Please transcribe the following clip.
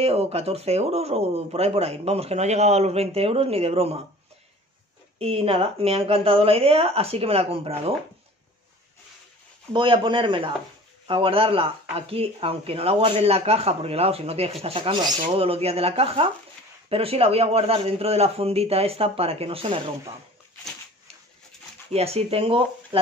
o 14 euros o por ahí por ahí. Vamos, que no ha llegado a los 20 euros ni de broma. Y nada, me ha encantado la idea, así que me la he comprado. Voy a ponérmela, a guardarla aquí, aunque no la guarde en la caja, porque claro, si no tienes que estar sacándola todos los días de la caja, pero sí la voy a guardar dentro de la fundita esta para que no se me rompa. Y así tengo la